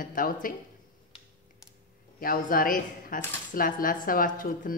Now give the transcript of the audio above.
የመጣሁትኝ። ያው ዛሬ ስላሰባችሁት።